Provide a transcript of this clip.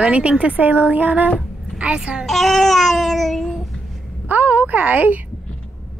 Anything to say, Liliana? I said. Oh, okay.